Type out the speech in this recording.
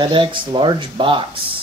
FedEx large box.